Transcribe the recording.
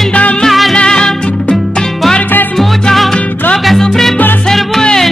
Mala, porque es mucho lo que sufrí por ser buena.